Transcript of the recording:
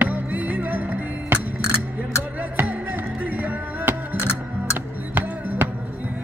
Yo vivo en ti y emborracharme en ti.